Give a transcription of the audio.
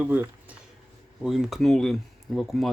Ви увімкнули вакууматор.